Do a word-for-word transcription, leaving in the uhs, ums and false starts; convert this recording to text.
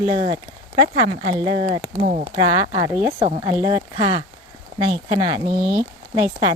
เลิศ พระธรรมอันเลิศ หมู่พระอริยสงฆ์อันเลิศค่ะ ในขณะนี้ในสถาน